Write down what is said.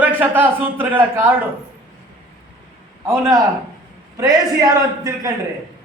ಸುರಕ್ಷತಾ ಸೂತ್ರಗಳ ಕಾರ್ಡು. ಅವನ ಪ್ರೇಯಸಿ ಯಾರು ಅಂತ ತಿಳ್ಕೊಂಡ್ರಿ.